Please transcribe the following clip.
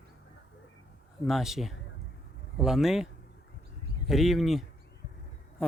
Наші лани рівні.